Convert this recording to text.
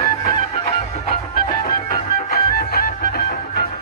(no speech)